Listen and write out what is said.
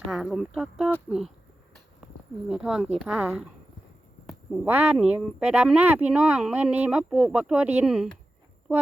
ค่ะลมจอกๆนี่ นี่แม่ท้องสิผ้า หมู่บ้านนี่ไปดำหน้าพี่น้องเมื่อนี้มาปลูกบักทั่วดิน